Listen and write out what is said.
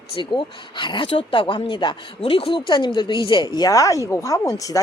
멋지고 알아줬다고 합니다. 우리 구독자님들도 이제 야 이거 화분 지다.